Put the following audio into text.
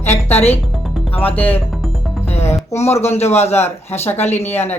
1 তারিখ আমাদের উমরগঞ্জ বাজার হেসাখাল ইউনিয়ন।